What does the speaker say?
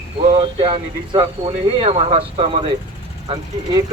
व त्या निधीचा कोणीही या महाराष्ट्रामध्ये आणखी एक.